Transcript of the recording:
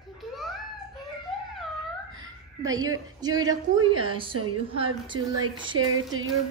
Take it out, take it out. But you're the kuya, so you have to like share to your